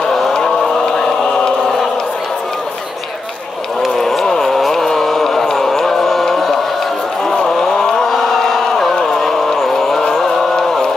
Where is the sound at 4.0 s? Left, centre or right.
Centre.